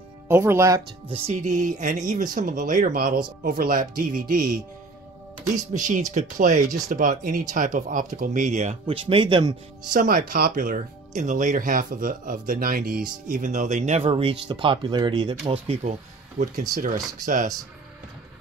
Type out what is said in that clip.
Overlapped the CD, and even some of the later models overlapped DVD. These machines could play just about any type of optical media, which made them semi-popular in the later half of the 90s, even though they never reached the popularity that most people would consider a success.